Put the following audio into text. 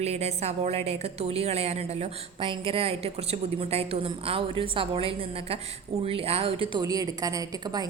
ഉള്ളിയുടെ സവോളയുടെയൊക്കെ തൊലി കളയാനുണ്ടല്ലോ ഭയങ്കരമായിട്ട് കുറച്ച് ബുദ്ധിമുട്ടായി തോന്നും. ആ ഒരു സവോളയിൽ നിന്നൊക്കെ ഉള്ളി ആ ഒരു തൊലി എടുക്കാനായിട്ടൊക്കെ.